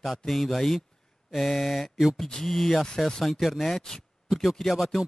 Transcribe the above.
Está tendo aí, eu pedi acesso à internet porque eu queria bater um